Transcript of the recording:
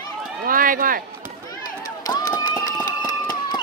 Ngoài ngoài.